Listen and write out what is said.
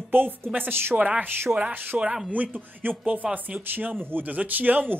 O Paul começa a chorar, chorar, chorar muito. E o Paul fala assim: eu te amo, Judas, eu te amo,